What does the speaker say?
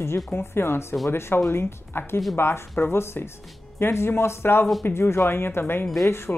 de confiança. Eu vou deixar o link aqui de baixo para vocês. E antes de mostrar, eu vou pedir o joinha também, deixa o